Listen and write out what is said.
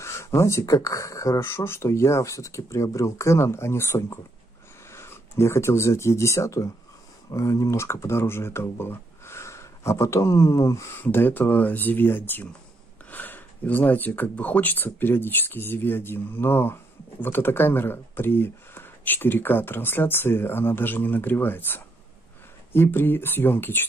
Знаете, как хорошо, что я все-таки приобрел Canon, а не Соньку. Я хотел взять E10, немножко подороже этого было. А потом до этого ZV-1. И вы знаете, как бы хочется периодически ZV-1, но вот эта камера при 4К трансляции, она даже не нагревается. И при съемке